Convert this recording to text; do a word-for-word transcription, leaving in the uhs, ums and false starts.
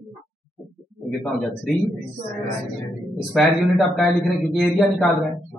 तो कितना हो गया three square unit. आप क्या लिख रहे हैं, क्योंकि एरिया निकाल रहे हैं।